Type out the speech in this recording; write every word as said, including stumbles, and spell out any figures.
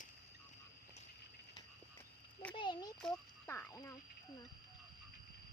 บูเบ้มีกุ๊กตายเนาะนะ